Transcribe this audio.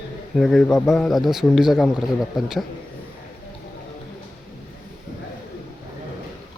हे काही बाबा दादा सोंडीचं काम करतात बाप्पांच्या.